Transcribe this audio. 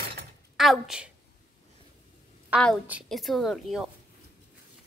Ouch. Ouch, eso dolió.